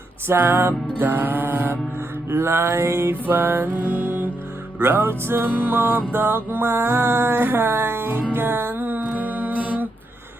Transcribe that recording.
จับดาบไล่ฟัน เราจะมอบดอกไม้ให้กัน